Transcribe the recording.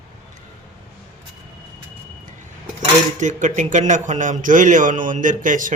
આવી રીતે કટિંગ કરી નાખવાના, આમ જોઈ લેવાનું અંદર કાંઈ.